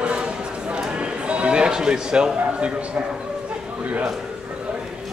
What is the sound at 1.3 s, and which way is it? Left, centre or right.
Music, right.